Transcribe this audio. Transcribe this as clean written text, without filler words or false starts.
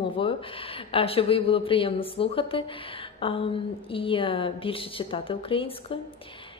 Мовою, щоб їй було приємно слухати і більше читати українською.